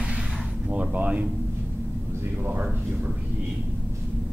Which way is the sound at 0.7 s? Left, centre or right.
Right.